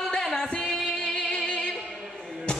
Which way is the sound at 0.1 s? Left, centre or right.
Centre.